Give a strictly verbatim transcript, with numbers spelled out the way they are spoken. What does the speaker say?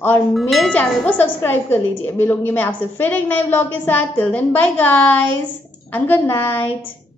और मेरे चैनल को सब्सक्राइब कर लीजिए। मिलूंगी मैं आपसे फिर एक नए व्लॉग के साथ। Till then bye guys and good night.